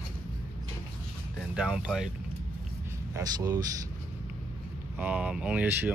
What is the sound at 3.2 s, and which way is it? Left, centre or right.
Speech, centre.